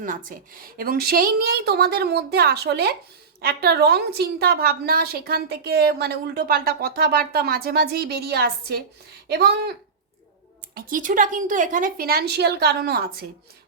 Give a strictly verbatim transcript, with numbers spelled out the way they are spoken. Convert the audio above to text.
আছে এবং সেই নিয়েই তোমাদের মধ্যে আসলে একটা রং চিন্তা ভাবনা, সেখান থেকে মানে উল্টোপাল্টা কথাবার্তা মাঝে মাঝেই বেরিয়ে আসছে এবং কিছুটা কিন্তু এখানে ফিনান্সিয়াল কারণও আছে।